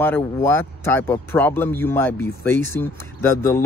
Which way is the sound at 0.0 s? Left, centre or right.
Centre.